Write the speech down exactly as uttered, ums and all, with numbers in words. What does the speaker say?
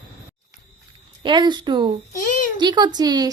এ দুষ্টু, কি করছিস?